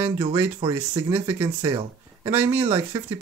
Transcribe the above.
You wait for a significant sale. And I mean like 50%